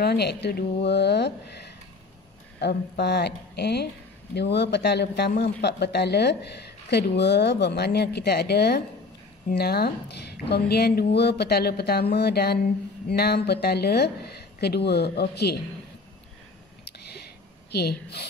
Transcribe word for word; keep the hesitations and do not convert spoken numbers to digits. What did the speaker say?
Iaitu dua, empat, eh. Dua petala pertama, empat petala kedua, bermakna kita ada enam. Kemudian dua petala pertama dan enam petala kedua. Okey. Okey.